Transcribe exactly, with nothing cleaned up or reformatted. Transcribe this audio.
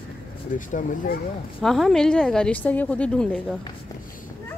रिश्ता मिल जाएगा? हाँ हाँ मिल जाएगा रिश्ता, ये खुद ही ढूंढेगा।